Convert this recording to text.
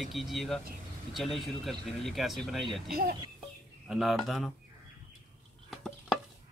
कीजिएगा। तो चलिए शुरू करते हैं, ये कैसे बनाई जाती है। अनारदाना।